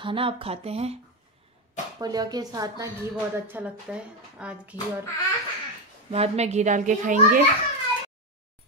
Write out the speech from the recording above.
खाना आप खाते हैं। पलिया के साथ ना घी बहुत अच्छा लगता है। आज घी और बाद में घी डाल के खाएंगे।